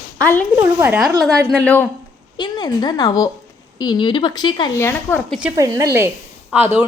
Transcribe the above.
അല്ലെങ്കിൽ അവള് വരാറുള്ളതായിരുന്നല്ലോ. ഇന്ന് എന്താന്നാവോ? ഇനിയൊരു പക്ഷേ കല്യാണമൊക്കെ ഉറപ്പിച്ച പെണ്ണല്ലേ, അതുകൊണ്ട്.